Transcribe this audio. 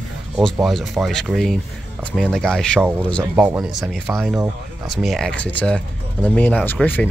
Us boys at Forest Green. That's me and the guy's shoulders at Bolton at semi-final. That's me at Exeter. And then me and Alex Griffin.